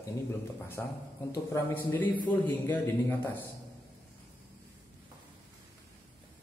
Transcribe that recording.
Ini belum terpasang. Untuk keramik sendiri full hingga dinding atas.